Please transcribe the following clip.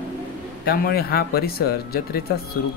त्यामुळे हा परिसर जत्रेचा स्वरूप.